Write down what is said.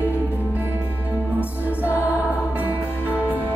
Nossos.